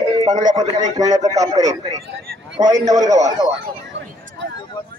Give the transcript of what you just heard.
चांगल्या पद्धतीने खेळण्याचं काम करेल. पॉईंट नवलगव्हाण.